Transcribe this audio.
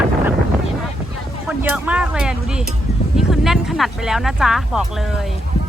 แบบ คนเยอะมากเลยอะดูดิ นี่คือแน่นขนาดไปแล้วนะจ๊ะ บอกเลย